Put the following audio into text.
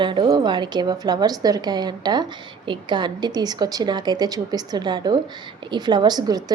వాడికి ఏవో ఫ్లవర్స్ దొరికాయంట. ఇంకా అన్ని తీసుకొచ్చి నాకైతే చూపిస్తున్నాడు. ఈ ఫ్లవర్స్ గుర్తు.